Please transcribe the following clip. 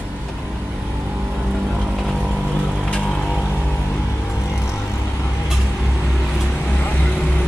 (no speech)